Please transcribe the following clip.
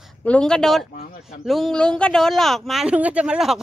ลุงก็โดน มาก็จำ ลุงก็โดนหลอกมา ลุงก็จะมาหลอก